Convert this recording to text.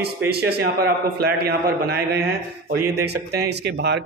Spacious यहाँ पर आपको फ्लैट यहाँ पर बनाए गए हैं। और ये देख सकते हैं इसके बाहर।